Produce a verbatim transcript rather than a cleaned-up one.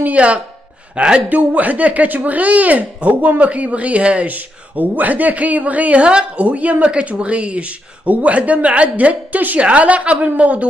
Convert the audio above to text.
الدنيا. عندو وحده كتبغيه هو ما كيبغيهاش، وحده كيبغيها وهي ما كتبغيش، وحده ما عندها حتى شي علاقة بالموضوع.